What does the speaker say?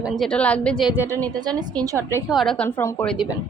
যেটা লাগবে, যে যেটা নিতে চান স্ক্রিনশট রেখে অর্ডার কনফার্ম করে দিবেন।